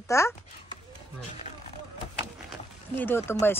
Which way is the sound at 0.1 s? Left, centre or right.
Left.